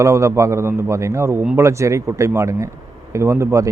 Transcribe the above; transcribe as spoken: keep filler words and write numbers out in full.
முதலாவதாக பார்க்குறது வந்து பார்த்திங்கன்னா ஒரு உம்பளச்சேரி குட்டை மாடுங்க. இது வந்து பார்த்திங்கன்னா.